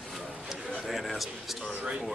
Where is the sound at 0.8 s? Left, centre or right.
Centre.